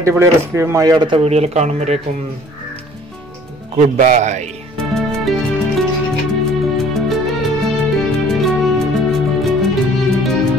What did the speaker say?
അടിപൊളി റെസിപ്പിയുമായി അടുത്ത വീഡിയോയിൽ കാണുമ്പോഴേക്കും ഗുഡ് ബൈ.